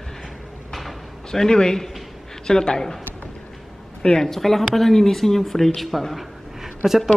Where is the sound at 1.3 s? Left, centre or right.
Centre.